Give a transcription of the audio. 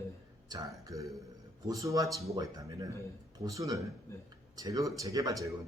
자, 그 보수와 진보가 있다면은 보수는 재개발 재건.